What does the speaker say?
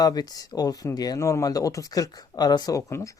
Sabit olsun diye. Normalde 30-40 arası okunur.